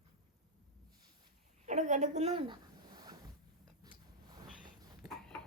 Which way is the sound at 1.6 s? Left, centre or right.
Right.